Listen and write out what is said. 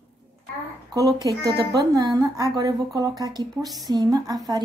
Coloquei toda a banana, agora eu vou colocar aqui por cima a farinha.